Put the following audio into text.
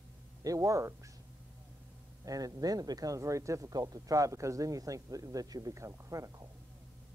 It works. And then it becomes very difficult to try because then you think that you become critical.